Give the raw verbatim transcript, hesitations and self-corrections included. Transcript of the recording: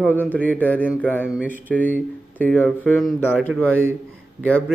thousand three Italian crime mystery thriller film directed by Gabriele.